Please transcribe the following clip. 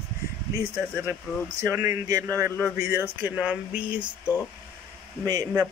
Listas de reproducción, en yendo a ver los videos que no han visto. Me